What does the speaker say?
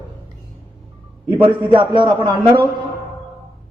ही परिस्थिती आपल्यावर आपण आणणार आहोत.